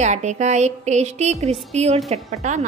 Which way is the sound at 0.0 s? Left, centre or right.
Right.